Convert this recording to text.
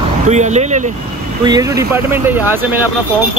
तो ये ले ले ले। तो ये जो डिपार्टमेंट है यहाँ से मैंने अपना फॉर्म।